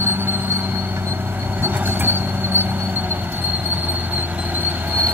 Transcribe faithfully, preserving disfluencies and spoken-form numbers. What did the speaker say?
(no speech)